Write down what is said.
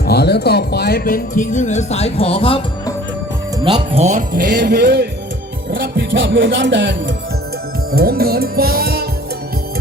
แล้วต่อไปเป็นชิงที่เหนือสายขอครับ นครเทวี รับผิดชอบลูน้ำแดง หงเหินฟ้า